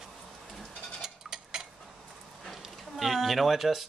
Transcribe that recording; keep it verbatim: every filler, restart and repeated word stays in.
Come on. You, you know what, Jess?